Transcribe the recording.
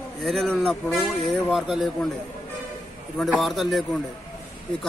ఏరియాలో ఉన్నప్పుడు ఏ వార్త లేకుండే, ఇటువంటి వార్తలు లేకుండే. ఈ.